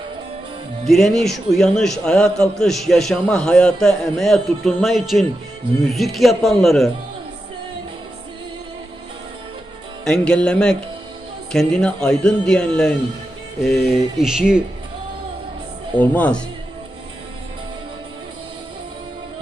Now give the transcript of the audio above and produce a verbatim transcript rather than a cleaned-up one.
Direniş, uyanış, ayağa kalkış, yaşama, hayata, emeğe tutunma için müzik yapanları engellemek, kendine aydın diyenlerin e, işi olmaz.